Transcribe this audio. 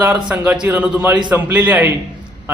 संघाची रणधुमाळी संपलेली आहे.